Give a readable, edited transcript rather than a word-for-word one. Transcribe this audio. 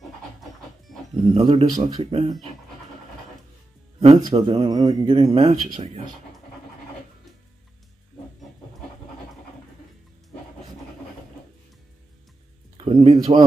Another dyslexic match. That's about the only way we can get any matches, I guess. Couldn't be the 12.